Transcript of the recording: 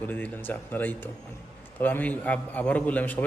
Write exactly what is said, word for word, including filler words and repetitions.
করে দিলেন যে আপনারাই তো। মানে তবে আমি আবারও বলি, আমি সবাই।